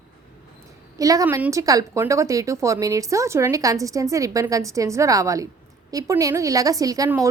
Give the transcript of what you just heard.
ఇలాగ మంచి కలుపుకోండి ఒక 3 to 4 minutes. చూడండి, కన్సిస్టెన్సీ రిబ్బన్ కన్సిస్టెన్సీలో రావాలి. ఇప్పుడు నేను ఇలాగ సిలికాన్ మౌల్డ్.